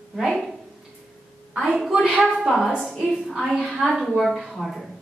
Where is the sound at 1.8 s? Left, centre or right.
Centre.